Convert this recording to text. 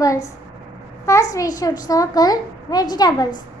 First we should circle vegetables.